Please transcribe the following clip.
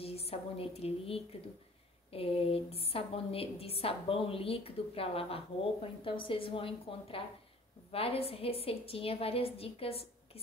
De sabonete líquido, de sabão líquido para lavar roupa. Então, vocês vão encontrar várias receitinhas, várias dicas que